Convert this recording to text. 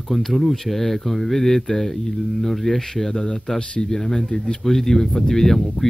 Controluce e come vedete non riesce ad adattarsi pienamente il dispositivo, infatti vediamo qui.